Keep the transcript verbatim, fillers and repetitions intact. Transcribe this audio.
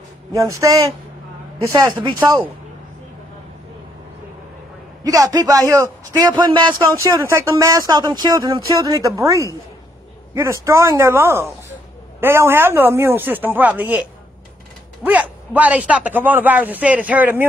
You understand? This has to be told. You got people out here still putting masks on children. Take the mask off them children. Them children need to breathe. You're destroying their lungs. They don't have no immune system probably yet. We why they stopped the coronavirus and said it's herd immunity.